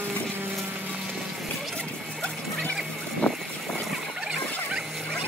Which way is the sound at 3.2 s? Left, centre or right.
Centre.